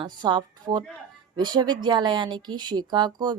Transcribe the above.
Stanford విశ్వవిద్యాలయానికి, Chicago.